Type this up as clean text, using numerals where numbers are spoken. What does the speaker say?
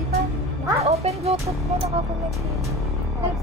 Naka-open Bluetooth mo, nakakonect.